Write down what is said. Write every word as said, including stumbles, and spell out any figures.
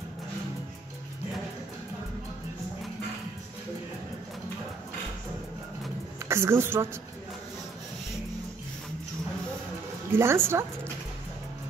Kızgın surat. Gülen surat.